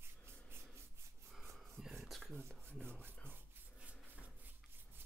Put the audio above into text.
Yeah, it's good. I know, I know.